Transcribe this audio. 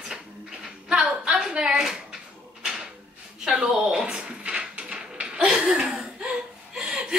Nou, aan het werk. Charlotte.